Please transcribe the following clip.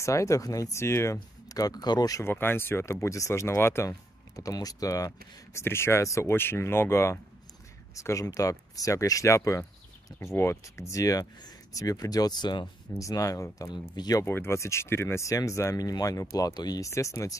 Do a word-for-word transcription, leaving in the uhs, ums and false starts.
Сайтах найти как хорошую вакансию это будет сложновато, потому что встречается очень много, скажем так, всякой шляпы, вот, где тебе придется, не знаю, там, въебывать двадцать четыре на семь за минимальную плату. И, естественно,